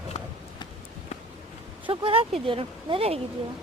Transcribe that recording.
Çok merak ediyorum. Nereye gidiyor?